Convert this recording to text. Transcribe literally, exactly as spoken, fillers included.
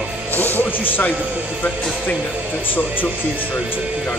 What, what would you say the, the, the thing that, that sort of took you through to, you know,